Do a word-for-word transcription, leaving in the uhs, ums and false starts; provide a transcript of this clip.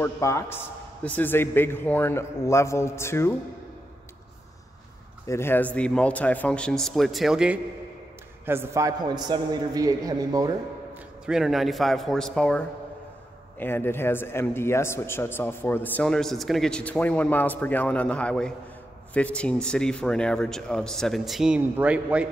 Box. This is a Bighorn Level two. It has the multi-function split tailgate, has the five point seven liter V eight Hemi motor, three hundred ninety-five horsepower, and it has M D S, which shuts off four of the cylinders. It's gonna get you twenty-one miles per gallon on the highway, fifteen city for an average of seventeen. Bright white.